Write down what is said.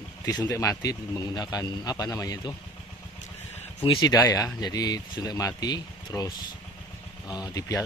Disuntik mati menggunakan apa namanya itu, fungisida ya. Jadi disuntik mati, terus